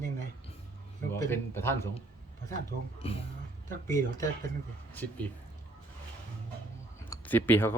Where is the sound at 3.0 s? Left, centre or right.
Centre.